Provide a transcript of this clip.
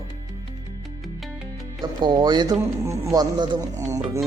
പോയതും വന്നതും.